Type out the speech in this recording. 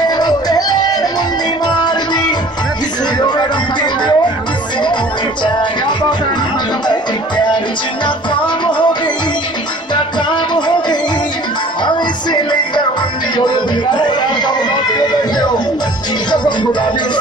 क्या बात है।